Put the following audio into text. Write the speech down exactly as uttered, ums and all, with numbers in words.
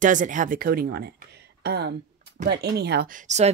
doesn't have the coating on it. Um, but anyhow, so I've